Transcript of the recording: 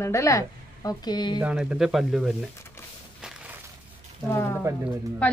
അല്ലേ? ഓക്കെ. ഇതാണ് ഇതിന്റെ പല്ലു വരുന്നത്. ഇതാണ് ഇതിന്റെ പല്ലു വരുന്നത്.